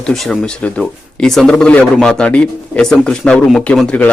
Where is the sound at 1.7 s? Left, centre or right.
Left.